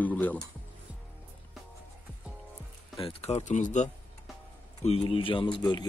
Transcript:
Uygulayalım. Evet, kartımızda uygulayacağımız bölge.